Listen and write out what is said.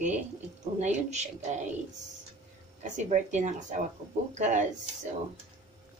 Okay, ito na yun siya, guys. Kasi birthday ng asawa ko bukas. So,